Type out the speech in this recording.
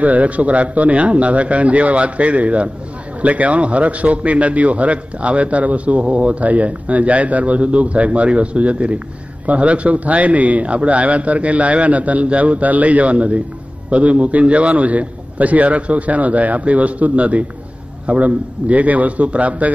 હરખ શોક રાખતો નહીં. હા, નાથા કાકાને જે વાત કહી દેવી તાર. એટલે કહેવાનું હરખ શોકની નદીઓ, હરખ આવે તારે વસ્તુ હો હો થઈ જાય અને જાય તારે વસ્તુ દુઃખ થાય, મારી વસ્તુ જતી રહી. પણ હરખ શોક થાય નહીં. આપણે આવ્યા તારે કંઈ લાવ્યા નતા, જવું તારે લઈ જવાનું નથી, બધું મૂકીને જવાનું છે. પછી હરખ શોક શેનો થાય? આપણી વસ્તુ જ નથી. આપણે જે કંઈ વસ્તુ પ્રાપ્ત